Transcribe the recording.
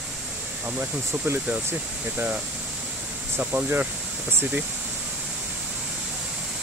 আমরা এখন সোপেলিতে আছি, এটা সাপানজার একটা সিটি।